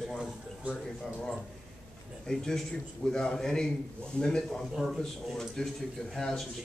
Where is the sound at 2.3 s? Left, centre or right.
Centre.